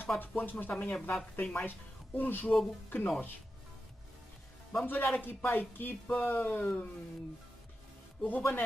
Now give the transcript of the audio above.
4 pontos, mas também é verdade que tem mais um jogo que nós. Vamos olhar aqui para a equipa. O Ruben.